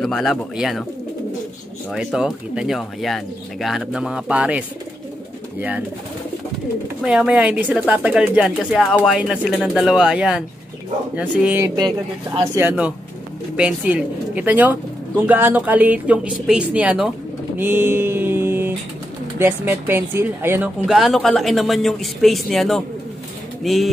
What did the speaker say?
Lumalabo. Ayan, oh. So ito, kita nyo, ayan, naghahanap ng mga pares. Ayan. Maya-maya, hindi sila tatagal dyan kasi aawayin lang sila ng dalawa. Ayan. Yan si Becca at saka si ano, si Pencil. Kita nyo kung gaano kaliit yung space ni ano, ni Desmet Pencil. Ayan oh, kung gaano kalaki naman yung space ni ano, ni